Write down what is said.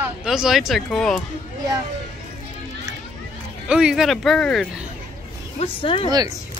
Those lights are cool. Yeah. Oh, you got a bird. What's that? Look.